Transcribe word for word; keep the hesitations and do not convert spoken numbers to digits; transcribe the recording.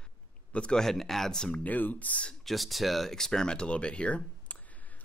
Let's go ahead and add some notes just to experiment a little bit here.